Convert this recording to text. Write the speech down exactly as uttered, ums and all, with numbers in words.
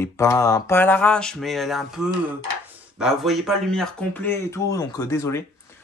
Pas, pas à l'arrache, mais elle est un peu... Bah, vous voyez pas la lumière complète et tout, donc euh, désolé.